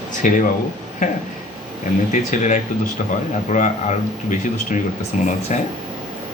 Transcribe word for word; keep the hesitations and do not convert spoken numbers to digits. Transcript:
ছেলে বাবু, হ্যাঁ, এমনিতেই ছেলেরা একটু দুষ্ট হয়, তারপর আরও একটু বেশি দুষ্টুমি করতেছে মনে হচ্ছে।